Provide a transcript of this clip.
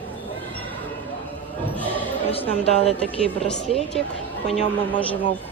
Ось нам дали такий браслетик, по ньому ми можемо.